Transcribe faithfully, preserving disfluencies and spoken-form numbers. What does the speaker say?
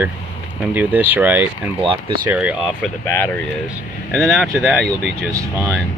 And do this right and block this area off where the battery is. And then after that, you'll be just fine.